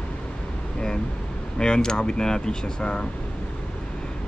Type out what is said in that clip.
Ayan. Ngayon, kakabit na natin siya sa